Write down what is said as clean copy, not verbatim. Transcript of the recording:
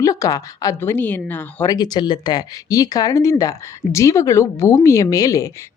ಮೂಲಕ ಆ ಧ್ವನಿಯನ್ನು ಹೊರಗೆ ಚೆಲ್ಲುತ್ತೆ. ಈ ಕಾರಣದಿಂದ ಜೀವಗಳು ಭೂಮಿಯ ಮೇಲೆ.